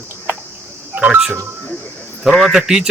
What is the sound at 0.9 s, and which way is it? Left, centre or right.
Speech, right.